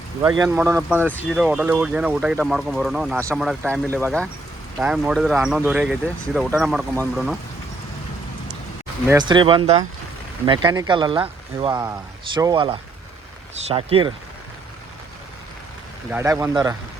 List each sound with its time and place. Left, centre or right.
0.2 s speech: centre
0.9 s speech: centre
9.0 s speech: centre
16.0 s speech: centre